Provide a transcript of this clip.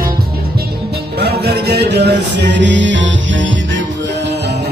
Babakar Jay Dola Seri.